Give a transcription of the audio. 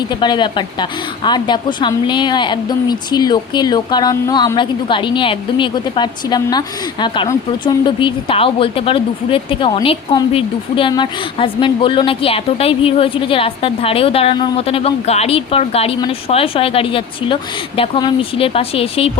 নিতে পারে ব্যাপারটা। আর দেখো সামনে একদম মিছিল, লোকে লোকারণ্য। আমরা কিন্তু গাড়ি নিয়ে একদমই এগোতে পারছিলাম না, কারণ প্রচণ্ড ভিড়। তাও বলতে পারো দুপুরের থেকে অনেক কম ভিড়। দুপুরে আমার হাজব্যান্ড বললো নাকি এতটাই ভিড় হয়েছিল যে রাস্তার ধারেও দাঁড়ানোর মতন, এবং গাড়ির পর গাড়ি, মানে শয়ে শয়ে গাড়ি যাচ্ছিলো। দেখো আমরা মিছিলের পাশে এসেই।